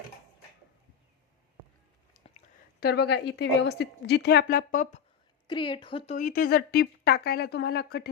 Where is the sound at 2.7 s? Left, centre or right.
Left.